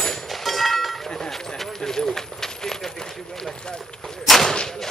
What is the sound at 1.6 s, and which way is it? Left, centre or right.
Clip-clop, centre.